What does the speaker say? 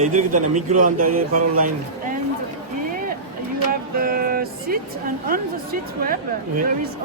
இது இருக்கு தானே மிக்ரோ அந்த பரவல் line. And here you have the seat, and on the seat web there is.